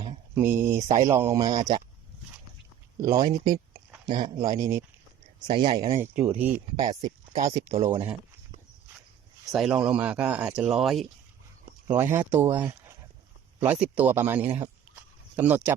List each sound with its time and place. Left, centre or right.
0.3 s speech: centre
3.0 s speech: centre
7.4 s speech: centre
9.6 s speech: centre